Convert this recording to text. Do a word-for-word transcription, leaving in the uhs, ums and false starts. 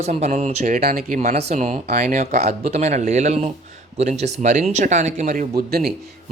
కోసం పనులను చేయటానికి, మనసును ఆయన యొక్క అద్భుతమైన లీలలను గురించి స్మరించటానికి మరియు బుద్ధిని.